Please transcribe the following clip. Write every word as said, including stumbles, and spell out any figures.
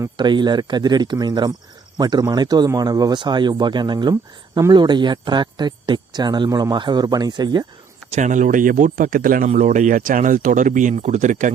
Trailer, கதிரடிக்கும் இயந்திரம் மற்றும் அனைத்து விதமான விவசாய உபகரணங்களும் நம்மளுடைய tractor tech channel மூலமாக விற்பனை செய்ய சேனலுடைய போர்ட் பக்கத்தில் நம்மளுடைய சேனல் தொடர்பு எண் கொடுத்துருக்காங்க.